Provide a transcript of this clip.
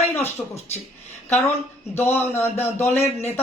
নষ্ট করছে। কারণ দলের নেতা।